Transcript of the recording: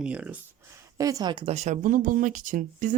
Evet arkadaşlar, bunu bulmak için bizim